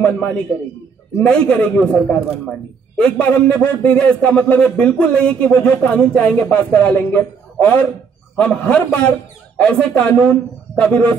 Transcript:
मनमानी करेगी, नहीं करेगी वो सरकार मनमानी। एक बार हमने वोट दे दिया, इसका मतलब ये बिल्कुल नहीं है कि वो जो कानून चाहेंगे पास करा लेंगे। और हम हर बार ऐसे कानून का विरोध।